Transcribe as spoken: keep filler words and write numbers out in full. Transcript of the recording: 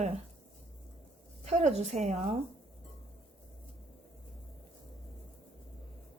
털어주세요.